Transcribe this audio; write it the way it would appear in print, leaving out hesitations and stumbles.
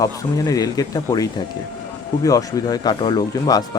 সবসময় যেন রেলগেটটা পড়েই থাকে, খুবই অসুবিধা হয় কাটোয়ার লোকজন বা আশপাশ।